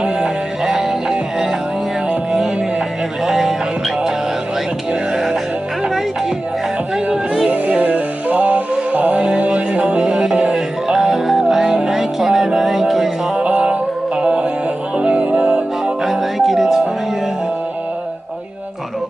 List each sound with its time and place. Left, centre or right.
0.7 s music: centre
3.3 s music: centre
5.1 s music: centre
7.4 s music: right
9.9 s music: centre
13.4 s music: right
16.0 s music: centre